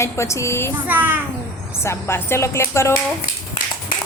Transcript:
પછી? 60. શાબાશ, ચલો ક્લેપ કરો.